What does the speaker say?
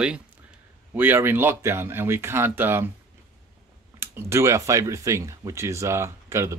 We are in lockdown and we can't do our favorite thing, which is go to the